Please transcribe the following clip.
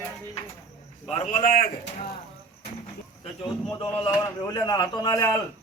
12મો લાયા કે તો 14મો દોણો લાવવાનો. બેહુલે ના હતો ના લે હાલ.